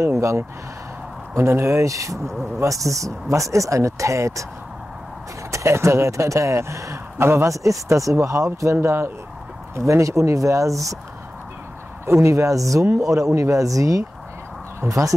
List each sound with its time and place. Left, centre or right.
0.0 s speech: right
2.1 s speech: centre
2.6 s speech: right
5.5 s speech: right
7.2 s speech: right
7.4 s speech: right
9.8 s speech: right
12.2 s speech: right
12.8 s speech: right